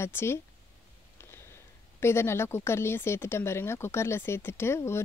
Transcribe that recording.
ஆச்சு. இப்போ இதை நல்லா குக்கர்லேயும் சேர்த்துட்டேன் பாருங்கள். குக்கரில் சேர்த்துட்டு ஒரு